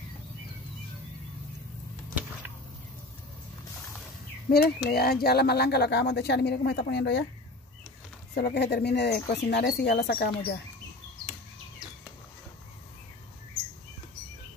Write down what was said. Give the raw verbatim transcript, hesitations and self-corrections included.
Miren, ya, ya la malanga la acabamos de echar y miren cómo se está poniendo ya. Solo que se termine de cocinar eso y ya la sacamos ya.